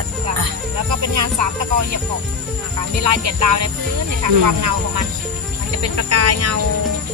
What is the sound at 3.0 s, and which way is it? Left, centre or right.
Speech, right.